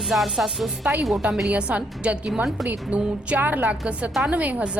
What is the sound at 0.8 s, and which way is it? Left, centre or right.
A woman's voice, right.